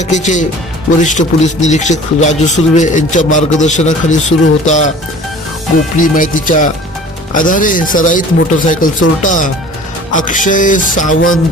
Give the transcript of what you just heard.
शाखेचे वरिष्ठ पोलीस निरीक्षक राजू सुर्वे यांच्या मार्गदर्शनाखाली सुरू होता. गोपनीय माहितीच्या आधारे सराईत मोटरसायकल चोरटा अक्षय सावंत.